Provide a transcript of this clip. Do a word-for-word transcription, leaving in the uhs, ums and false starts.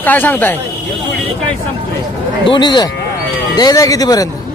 काय सांगताय? दोन्हीच द्यायचा कितीपर्यंत?